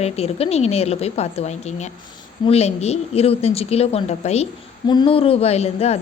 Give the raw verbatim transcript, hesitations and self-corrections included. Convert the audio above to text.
Variety இருக்குது. நீங்கள் நேரில் போய் பார்த்து வாங்கிக்கிங்க. முள்ளங்கி இருபத்தஞ்சி கிலோ கொண்ட பை முந்நூறு ரூபாயிலேருந்து.